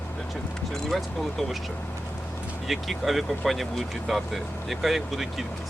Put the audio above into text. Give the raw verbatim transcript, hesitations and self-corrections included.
Для Чер- Чернівецького летовища, які авіакомпанії будуть літати, яка їх буде кількість?